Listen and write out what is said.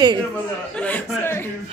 Sorry.